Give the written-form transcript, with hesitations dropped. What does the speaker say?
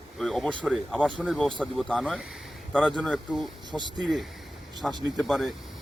ওই অবসরে আবাসনের ব্যবস্থা দিব তা নয়, তারা যেন একটু স্বস্তিরে শ্বাস নিতে পারে।